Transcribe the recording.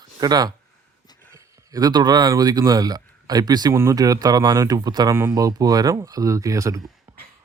കേട്ടാ, ഇത് തുടരാൻ അനുവദിക്കുന്നതല്ല. IPC 376 436 വകുപ്പ് പ്രകാരം അത് കേസെടുക്കും.